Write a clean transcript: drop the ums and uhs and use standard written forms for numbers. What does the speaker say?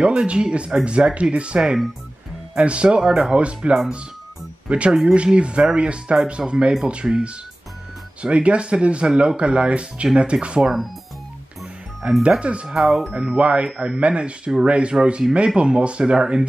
Biology is exactly the same, and so are the host plants, which are usually various types of maple trees. So I guess that it is a localized genetic form. And that is how and why I managed to raise rosy maple moths that are in